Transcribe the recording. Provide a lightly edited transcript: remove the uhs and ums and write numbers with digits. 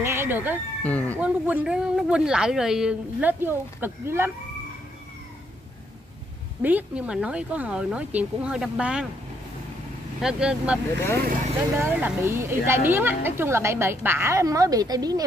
Ngay được á. Nó quên, nó quên lại rồi lết vô cực dữ lắm. Biết nhưng mà nói có hồi nói chuyện cũng hơi đâm ban. Mà đớ là bị tai biến á, nói chung là bị bả mới bị tai biến.